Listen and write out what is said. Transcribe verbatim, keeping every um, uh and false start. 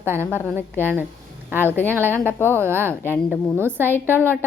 വർത്താനം പറഞ്ഞ് നിൽക്കുകയാണ്. ആൾക്ക് ഞങ്ങളെ കണ്ടപ്പോൾ ആ രണ്ട് മൂന്ന് ദിവസമായിട്ടുള്ളൂ.